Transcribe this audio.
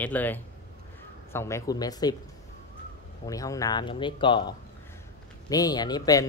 ตรเลย2 เมตรคูณเมตร10ตรงนี้ห้องน้ำยังไม่ได้ก่อ นี่อันนี้เป็น